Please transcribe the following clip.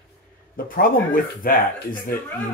The problem with that is that you